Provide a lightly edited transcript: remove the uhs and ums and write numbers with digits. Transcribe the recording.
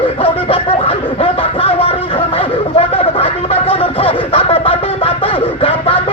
เท่านี้เพชรภูขันเมืองปากท่าวารีข้างในอุบลราชธานีบ้านใกล้เมืองเคียงตามบทตามบี้ตามตี้กับตาม